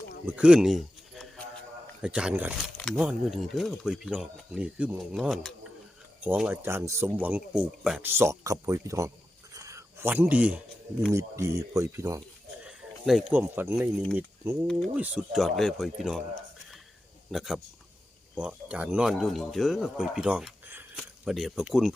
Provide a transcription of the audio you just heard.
เมื่อคืนนี้ อาจารย์กันนอนอยู่นี่เด้อพ่อพี่น้องนี่คือหมองนอน ของอาจารย์สมหวังปู่แปดศอกครับพ่อพี่น้อง ฝันดีนิมิตดีพ่อพี่น้อง ในความฝันในนิมิตโอ้ยสุดยอดเลยพ่อพี่น้อง นะครับ เพราะอาจารย์นอนอยู่นี่เด้อพ่อพี่น้อง พระเดชพระคุณ